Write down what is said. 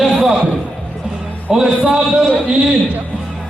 Як звати? Олександр і.